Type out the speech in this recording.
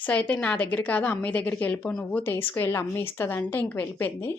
So అయితే నా దగ్గర కాదు అమ్మి దగ్గరికి వెళ్ళిపో, నువ్వు తీసుకు వెళ్ళి అమ్మి ఇస్తుంది అంటే ఇంక వెళ్ళిపోయింది.